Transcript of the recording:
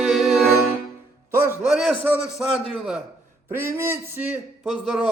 Тож, Лариса Олександрівна, прийміть ці поздоровлення.